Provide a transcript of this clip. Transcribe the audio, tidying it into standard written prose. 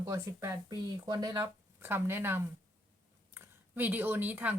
กว่า 18 ปีควรได้รับคำแนะนำ วิดีโอนี้ทาง